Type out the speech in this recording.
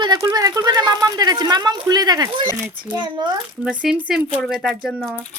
খুলবে না, খুলবে না, মাম্মাম দেখাচ্ছি, মাম্মাম খুলে দেখাচ্ছি। এনেছি। তোমরা সেম সেম পড়বে তার জন্য।